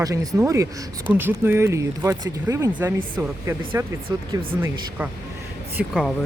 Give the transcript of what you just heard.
З норі з кунжутною олією 20 гривень замість 40, 50% знижка. Цікаво.